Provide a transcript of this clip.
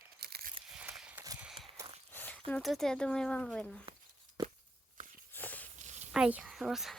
Ну тут, я думаю, вам видно. Ай, роз.